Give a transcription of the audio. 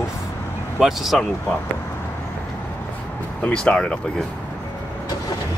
Watch the sunroof pop up. Let me start it up again.